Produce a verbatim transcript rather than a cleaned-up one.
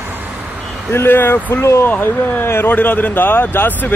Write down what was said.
ಇಲ್ಲಿ full highway road ಇರೋದ್ರಿಂದ ಜಾಸ್ತಿ.